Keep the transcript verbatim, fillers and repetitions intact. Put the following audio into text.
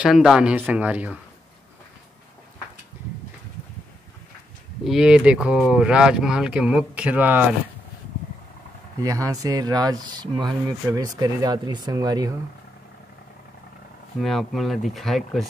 दान है संगवारी हो। ये देखो राजमहल के मुख्य द्वार, यहाँ से राजमहल में प्रवेश करे जात रही संगवारी हो। मैं आप मन ला दिखाए कोशिश।